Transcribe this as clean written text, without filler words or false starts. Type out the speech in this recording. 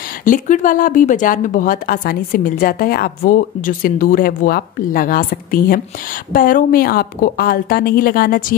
Liquid वाला भी बाज़ार में बहुत आसानी से मिल जाता है, आप वो जो सिंदूर है वो आप लगा सकती हैं। पैरों में आपको आलता नहीं लगाना चाहिए।